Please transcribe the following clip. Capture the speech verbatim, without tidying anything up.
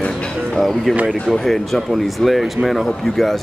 Uh, we getting ready to go ahead and jump on these legs, man. I hope you guys